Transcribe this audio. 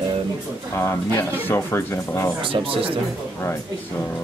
Yeah, so for example, subsystem. Right, so.